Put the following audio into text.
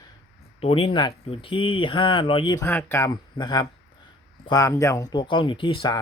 ตัวนี้หนักอยู่ที่ 525 กรัมนะครับ ความยาวของตัวกล้องอยู่ที่